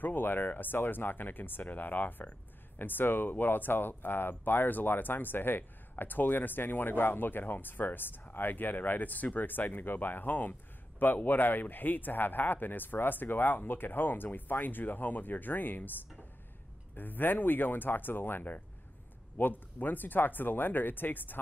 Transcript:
Approval letter, a seller's not going to consider that offer. And so what I'll tell buyers a lot of times, say, hey, I totally understand you want to go out and look at homes first. I get it, right? It's super exciting to go buy a home. But what I would hate to have happen is for us to go out and look at homes and we find you the home of your dreams. Then we go and talk to the lender. Well, once you talk to the lender, it takes time.